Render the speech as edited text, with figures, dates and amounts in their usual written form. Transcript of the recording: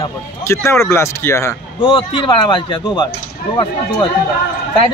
कितना बार ब्लास्ट किया है? 2-3 बार आवाज किया, दो बार, दो बार, दो बार, तीन बार। साइड।